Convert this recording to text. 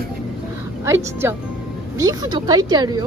愛知ちゃん、ビーフと書いてあるよ。